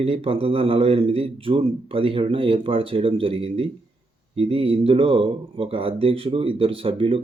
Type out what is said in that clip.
దీనిని 1948 జూన్ 17న ఏర్పాటు చేయడం జరిగింది. ఇది ఇందులో ఒక అధ్యక్షుడు, ఇద్దరు సభ్యులు.